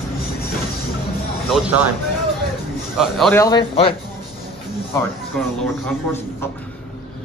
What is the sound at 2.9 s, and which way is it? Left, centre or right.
Speech, centre.